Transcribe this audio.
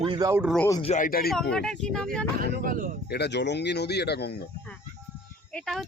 Without রোজ Titanic. গঙ্গাটার কি নাম জানো? এটা জলঙ্গি নদী, এটা গঙ্গা। হ্যাঁ, এটা।